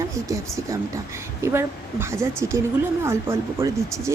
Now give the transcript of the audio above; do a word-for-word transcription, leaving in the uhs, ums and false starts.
এই ক্যাপসিকামটা। এবার ভাজা চিকেনগুলো আমি অল্প অল্প করে দিচ্ছি। যে।